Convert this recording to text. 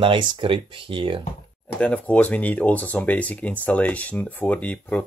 Nice grip here. And then of course we need also some basic installation for the